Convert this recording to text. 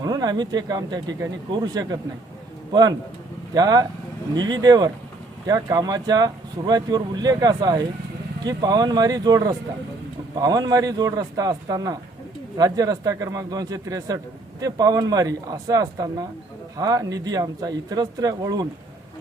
म्हणून आम्ही ते काम त्या ठिकाणी करू शकत नाही. पण त्या निविदेवर, त्या कामाच्या सुरुवातीवर उल्लेख असा आहे की पावनमारी जोड रस्ता, पावनमारी जोड रस्ता असताना राज्य रस्ता क्रमांक 263 ते पावनमारी असा असताना हा निधी आमचा इतरत्र वळून.